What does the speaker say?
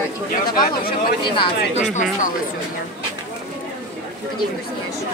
И продавала уже по 13, то, что осталось у меня. Они вкуснейшие.